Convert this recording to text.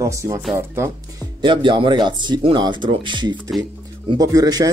Prossima carta. E abbiamo, ragazzi, un altro Shiftry, un po' più recente.